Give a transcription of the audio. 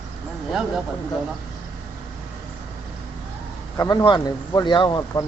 แม่นแล้ว เหลือข่อยผู้เดียวเนาะ คันมันฮ้อนนี่บ่เหลียวฮอดปาน